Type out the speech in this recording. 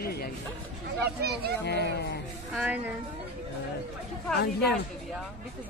He. Aynen. Hangileri? Ya. Bir kız.